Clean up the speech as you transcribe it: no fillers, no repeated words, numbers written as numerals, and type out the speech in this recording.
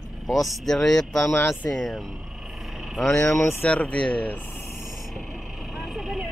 Post dire pamasim. Ano yung among service?